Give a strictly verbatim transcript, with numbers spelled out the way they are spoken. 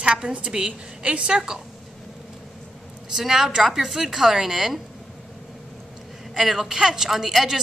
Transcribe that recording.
Happens to be a circle. So now drop your food coloring in, and it'll catch on the edges.